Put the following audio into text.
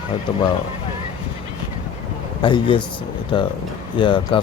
হয়তো বা I guess এটা কাজ।